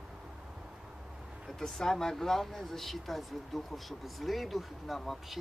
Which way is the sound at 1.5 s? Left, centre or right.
Centre.